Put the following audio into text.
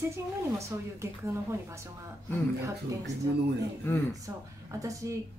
伊勢神宮にもそういう外宮の方に場所があって発見しちゃって、そう、私。